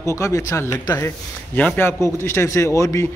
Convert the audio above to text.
आपको काफ़ी अच्छा लगता है। यहाँ पे आपको कुछ इस टाइप से और भी।